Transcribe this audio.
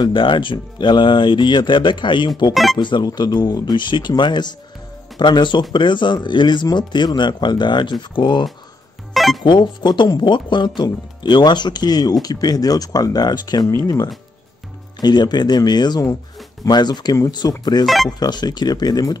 Qualidade, ela iria até decair um pouco depois da luta do Isshiki, mas para minha surpresa, eles manteram, né, a qualidade, ficou tão boa quanto. Eu acho que o que perdeu de qualidade, que é mínima, iria perder mesmo, mas eu fiquei muito surpreso porque eu achei que iria perder muito.